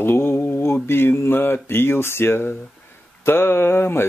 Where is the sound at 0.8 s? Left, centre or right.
Left.